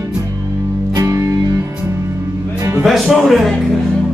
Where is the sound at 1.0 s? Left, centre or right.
Right.